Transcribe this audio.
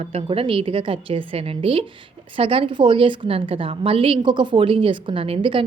మొత్తం కూడా నీట్గా కట్ చేసానండి. సగానికి ఫోల్డ్ చేసుకున్నాను కదా, మళ్ళీ ఇంకొక ఫోల్డింగ్ చేసుకున్నాను. ఎందుకంటే